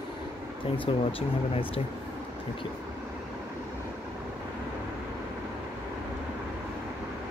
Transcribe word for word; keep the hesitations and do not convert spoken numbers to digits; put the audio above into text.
Thanks for watching. Have a nice day. Thank you.